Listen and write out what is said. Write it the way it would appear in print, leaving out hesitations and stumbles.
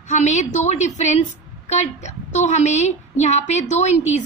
हमें दो डिफरेंस का, तो हमें यहाँ पे दो इंटीजर।